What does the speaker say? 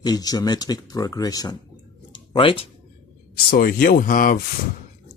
A geometric progression, right? So here we have